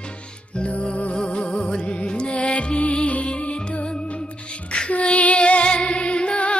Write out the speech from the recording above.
눈 내리던 그 옛날.